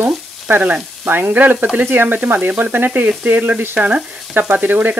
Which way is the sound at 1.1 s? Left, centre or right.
Right.